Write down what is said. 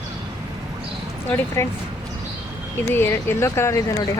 ನೋಡಿ ಫ್ರೆಂಡ್ಸ್, ಇದು yellow colour ಇದೆ ನೋಡಿ.